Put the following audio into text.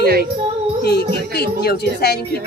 Thì kịp nhiều chuyến xe, nhưng khi.